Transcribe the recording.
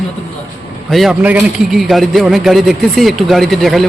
ভাই, আপনার এখানে কি কি গাড়ি, অনেক গাড়ি দেখতেছি, একটু গাড়িতে দেখালে।